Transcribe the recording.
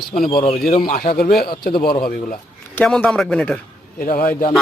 মানে বড় হবে, যেরকম আশা করবে অত্যন্ত বড় হবে এগুলা। কেমন দাম রাখবেন এটার? এটা ভাই দাম।